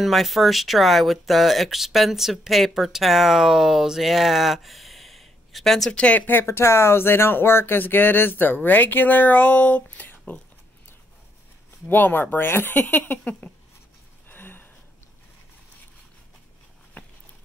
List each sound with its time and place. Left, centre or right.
0.0 s speech: centre
5.9 s speech: left
6.4 s speech: left
11.9 s speech: left
14.3 s a sound: left